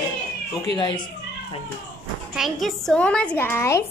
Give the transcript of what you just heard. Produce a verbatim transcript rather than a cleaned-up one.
Okay guys, thank you. Thank you so much guys.